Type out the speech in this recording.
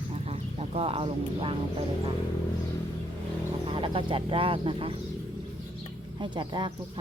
นะคะ แล้วก็เอาลงวางลงไปเลยค่ะ นะคะ แล้วก็จัดรากนะคะ ให้จัดรากลูก